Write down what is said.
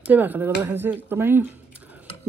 त्यही भएकोले गर्दाखेरि चाहिँ एकदमै।